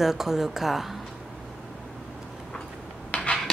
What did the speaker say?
Coluca.